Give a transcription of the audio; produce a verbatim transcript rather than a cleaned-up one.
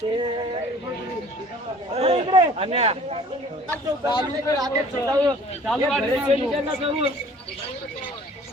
अन्या.